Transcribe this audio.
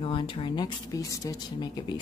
Go on to our next V-stitch and make a V.